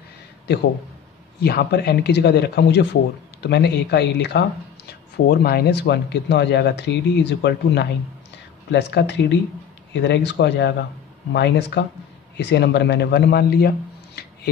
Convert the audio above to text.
देखो यहाँ पर n की जगह दे रखा मुझे 4, तो मैंने a का a लिखा, 4 माइनस 1 कितना हो जाएगा 3d is equal to 9, plus का 3d इधर है किसको आ जाएगा माइनस का, इसे नंबर मैंने 1 मान लिया।